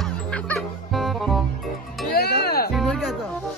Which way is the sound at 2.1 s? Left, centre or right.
Left.